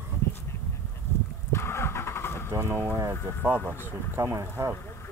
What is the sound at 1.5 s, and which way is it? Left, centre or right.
Vehicle, left.